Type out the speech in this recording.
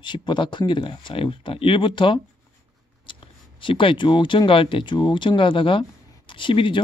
10보다 큰 게 들어가요. 자, 여기 봅시다. 1부터 10까지 쭉 증가할 때 쭉 증가하다가 11이죠.